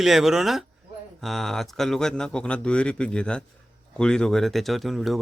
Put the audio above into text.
आहे, बरोबर ना? हा, आजकाल लोक आहेत ना कोकणात दुहेरी पीक घेतात, कुळीत वगैरे, त्याच्यावरती पण व्हिडिओ.